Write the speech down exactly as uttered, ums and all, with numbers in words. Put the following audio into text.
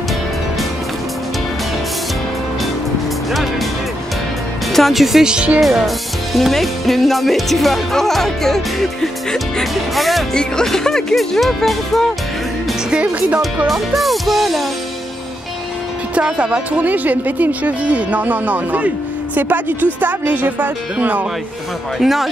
Putain, tu fais chier là. Le mec, le... non mais tu vas croire que... Il croit que je veux faire ça. Tu t'es pris dans le Koh-Lanta ou quoi là? Putain, ça va tourner, je vais me péter une cheville. Non, non, non, non. C'est pas du tout stable et j'ai pas... Non. Non.